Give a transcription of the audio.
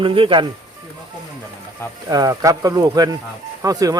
หนึ่งคือกัน ซื้อมาคมหนึ่งแบบนั้นนะครับ กับลูกเพิ่น ครับ เฮาซื้อมา